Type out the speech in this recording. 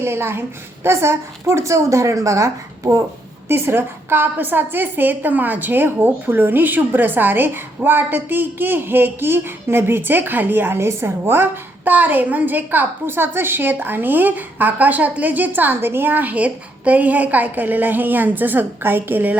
केलेलं आहे. तसं पुढचं उदाहरण बघा. तिसरं, कापसाचे शेत माझे हो फुलोनी शुभ्र सारे, वाटती की हे की नभीचे खाली आले सर्व तारे. म्हणजे कापूसाचं शेत आणि आकाशातले जे चांदणी आहेत, तरी हे काय केलेलं आहे, यांचं काय केलेलं.